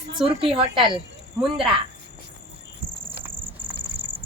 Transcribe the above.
Surabhi hotel, Mundra.